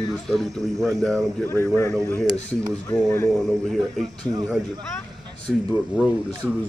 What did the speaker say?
This 33 rundown. I'm getting ready to run over here and see what's going on over here at 1800 Seabrook Road to see what's